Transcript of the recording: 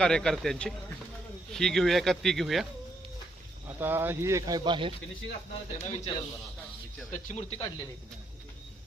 कार्यकर्त्यांची, ही घेऊया का ती घेऊया. आता ही एक आहे बाहेर. फिनिशिंग असणार. कच्ची मूर्ती काढलेली आहे.